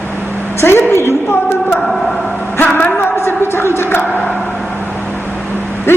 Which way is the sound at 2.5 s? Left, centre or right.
Left.